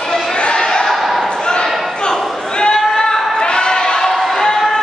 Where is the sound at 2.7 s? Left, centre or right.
Left.